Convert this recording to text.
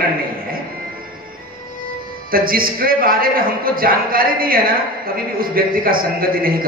नहीं है। तो जिसके बारे में हमको जानकारी नहीं है ना, कभी भी उस व्यक्ति का संगति नहीं।